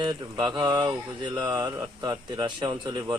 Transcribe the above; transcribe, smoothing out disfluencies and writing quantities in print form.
বাঘা উপজেলার অর্থাৎ রাজশাহী অঞ্চলের।